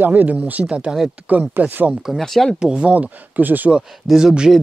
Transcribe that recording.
De mon site internet comme plateforme commerciale pour vendre que ce soit des objets.